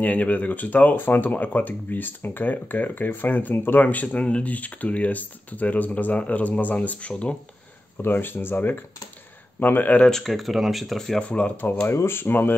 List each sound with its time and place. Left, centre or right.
0.0 s speech: centre
8.0 s speech: left
10.0 s speech: centre
11.2 s speech: centre
11.9 s speech: left